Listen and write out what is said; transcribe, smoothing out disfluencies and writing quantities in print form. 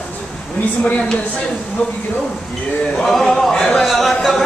We need somebody on the other side to help you get over. Yeah.